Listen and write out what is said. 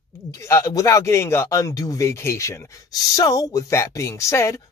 Without getting an undue vacation. So, with that being said,